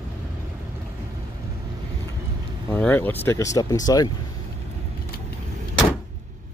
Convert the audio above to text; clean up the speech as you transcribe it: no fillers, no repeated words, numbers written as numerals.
All right, let's take a step inside.